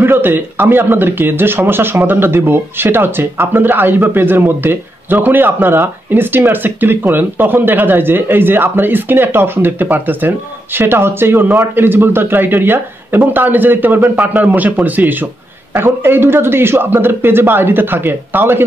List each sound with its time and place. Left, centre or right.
0.0 s speech: right